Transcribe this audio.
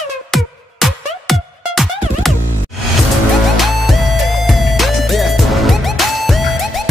(no speech)